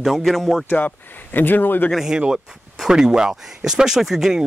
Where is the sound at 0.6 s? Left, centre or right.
Left.